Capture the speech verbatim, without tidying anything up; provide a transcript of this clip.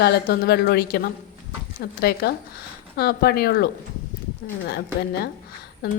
കാലത്തൊന്ന് വെള്ളമൊഴിക്കണം, അത്രയൊക്കെ പണിയുള്ളൂ. പിന്നെ.